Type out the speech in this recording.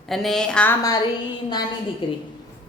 અને આ મારી નાની દીકરી.